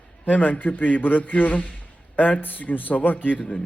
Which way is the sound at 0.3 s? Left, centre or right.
Left.